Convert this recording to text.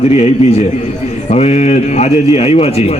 હાજરી આપી છે. હવે આજે જે આવ્યા છે.